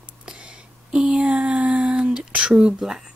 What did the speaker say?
And True Black.